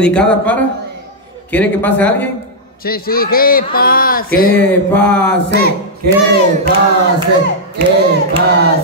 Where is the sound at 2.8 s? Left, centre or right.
Left.